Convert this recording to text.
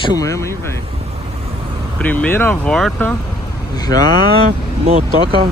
Mesmo, hein, velho? Primeira volta, já motoca.